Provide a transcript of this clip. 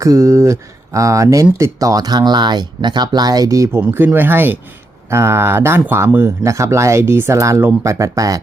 คือ เน้นติดต่อทาง Line นะครับ Line ID ผมขึ้นไว้ให้ ด้านขวามือนะครับ Line ID สลานลม 888